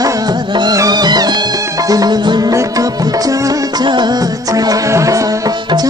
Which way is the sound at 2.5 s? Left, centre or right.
Right.